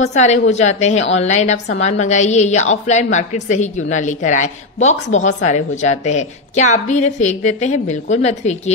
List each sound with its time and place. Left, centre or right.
0.0 s a woman's voice: left